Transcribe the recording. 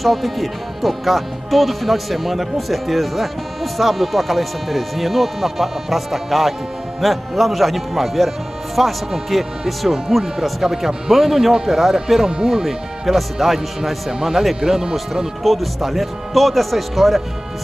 Pessoal tem que tocar todo final de semana, com certeza, né? Um sábado toca lá em Santa Terezinha, no outro na Praça Takaki, né? Lá no Jardim Primavera. Faça com que esse orgulho de Piracicaba, que a Banda União Operária perambulem pela cidade nos finais de semana, alegrando, mostrando todo esse talento, toda essa história que